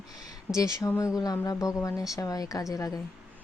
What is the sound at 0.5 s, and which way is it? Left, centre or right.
Speech, left.